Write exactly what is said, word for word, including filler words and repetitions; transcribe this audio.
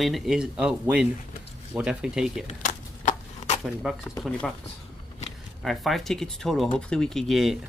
Win is a win. We'll definitely take it. twenty bucks is twenty bucks. All right, five tickets total. Hopefully we could get